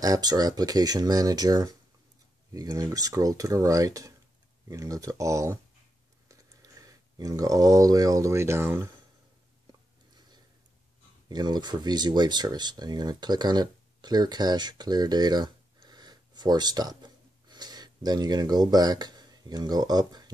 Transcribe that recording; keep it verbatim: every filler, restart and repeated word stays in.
Apps or Application Manager. You're going to scroll to the right. You're going to go to All. You're going to go all the way, all the way down. You're going to look for V Z Wave Service. Then you're going to click on it, clear cache, clear data, force stop. Then you're going to go back. You're going to go up.